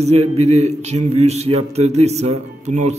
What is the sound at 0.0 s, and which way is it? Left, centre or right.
Speech, right.